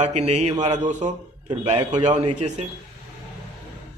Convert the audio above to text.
कि नहीं हमारा 200। फिर बैक हो जाओ नीचे से।